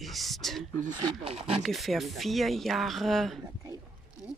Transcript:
Ist ungefähr 4 Jahre.